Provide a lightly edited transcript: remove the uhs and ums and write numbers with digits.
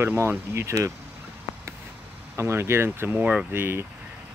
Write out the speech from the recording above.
Put them on YouTube. I'm going to get into more of the